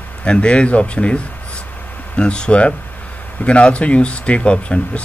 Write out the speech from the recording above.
And there is option is swap. You can also use stake option.